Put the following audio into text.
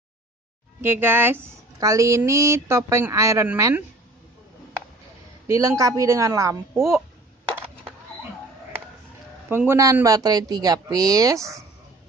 Oke guys, kali ini topeng Iron Man dilengkapi dengan lampu, penggunaan baterai 3 piece.